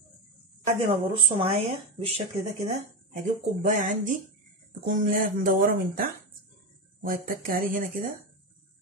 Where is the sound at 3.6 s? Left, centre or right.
Right.